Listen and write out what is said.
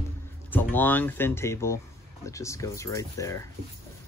It's a long, thin table that just goes right there.